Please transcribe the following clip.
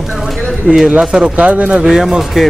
Y el Lázaro Cárdenas veíamos que